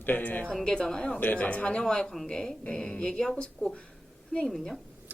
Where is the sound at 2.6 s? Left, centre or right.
Left; by 4.8 s centre.